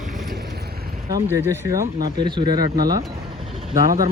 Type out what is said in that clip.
జై జై శ్రీరామ్. నా పేరు సూర్యరత్నాల. దాన.